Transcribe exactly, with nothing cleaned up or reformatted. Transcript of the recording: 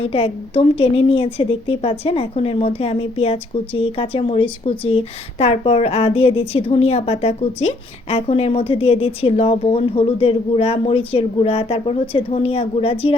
এটা একদম টেনে নিয়েছে, দেখতেই পাচ্ছেন। এখন এর মধ্যে আমি পেঁয়াজ কুচি, কাঁচামরিচ কুচি, তারপর দিয়ে দিচ্ছি ধনিয়া পাতা কুচি। এখন এর মধ্যে দিয়ে দিচ্ছি লবণ, হলুদের গুঁড়া, মরিচের গুঁড়া, তারপর হচ্ছে ধনিয়া গুঁড়া, জিরা।